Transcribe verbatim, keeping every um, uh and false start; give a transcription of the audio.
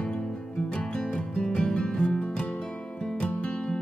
(no speech)